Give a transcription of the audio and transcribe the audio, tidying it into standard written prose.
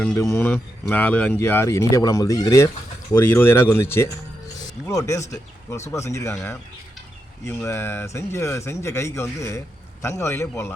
2 3 4 5 6 எண்ணிட்டே போலாம் போது. இதுலேயே ஒரு 20,000 வந்துச்சு. இவ்வளோ டேஸ்ட்டு, இவ்வளோ சூப்பராக செஞ்சுருக்காங்க. இவங்க செஞ்ச கைக்கு வந்து தங்க வலையிலே போடலாம்.